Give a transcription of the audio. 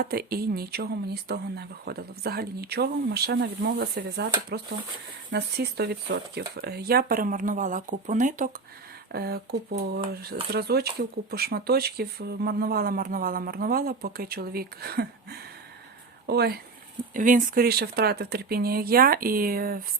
І нічого мені з того не виходило. Взагалі нічого, машина відмовилася в'язати просто на всі 100%. Я перемарнувала купу ниток, купу зразочків, купу шматочків, марнувала, марнувала, марнувала, поки чоловік. Ой, він скоріше втратив терпіння, як я, і